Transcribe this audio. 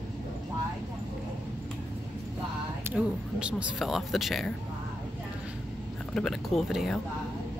Ooh, I just almost fell off the chair. That would have been a cool video.